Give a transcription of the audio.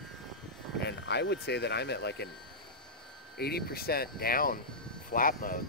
And I would say that I'm at like an 80% down flap mode.